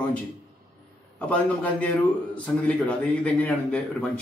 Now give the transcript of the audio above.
ചെയ്യും. അപ്പോൾ അത് നമുക്ക് അതിന്റെ ഒരു സംഗതിയിലേക്ക് വരാം. അത് ഇതെങ്ങനെയാണ് ഇതിന്റെ ഒരു ഫംഗ്ഷൻ.